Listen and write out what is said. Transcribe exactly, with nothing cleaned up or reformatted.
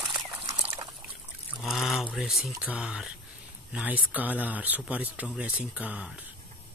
Wow, racing car, nice color, super strong racing car.